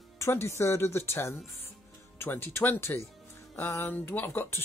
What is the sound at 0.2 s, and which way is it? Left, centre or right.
A man's voice, left.